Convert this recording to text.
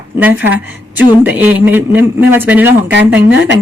นะคะ จูนตัวเองไม่ว่าจะเป็นในเรื่องของการแต่งเนื้อแต่ง